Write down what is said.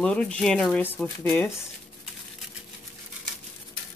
A little generous with this.